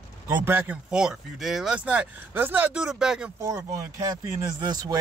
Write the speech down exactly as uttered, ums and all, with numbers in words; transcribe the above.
Go back and forth, you dig? Let's not, let's not do the back and forth on caffeine is this way.